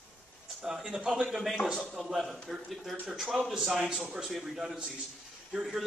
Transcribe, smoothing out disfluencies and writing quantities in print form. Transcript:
In the public domain, there's 11. There are 12 designs, so of course we have redundancies. Here are